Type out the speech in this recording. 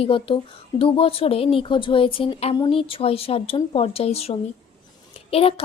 বিগত 2 বছরে নিখোঁজ হয়েছেন এমনই 6-7 জন পরিযায়ী শ্রমিক। এরা।